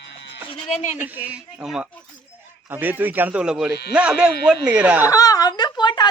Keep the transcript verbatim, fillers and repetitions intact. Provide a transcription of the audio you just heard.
இதுதானே எனக்கு. ஆமா, அப்படியே தூக்கி கிணத்து உள்ள போடு. என்ன அப்படியே போட்டுனுக்குறா? அப்படியே போட்டு.